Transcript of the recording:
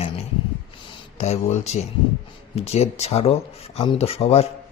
আমি। তাই বলছি, জেদ ছাড়ো। আমি তো সবার।